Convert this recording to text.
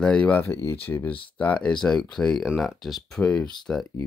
There you have it, YouTubers. That is Oakley, and that just proves that you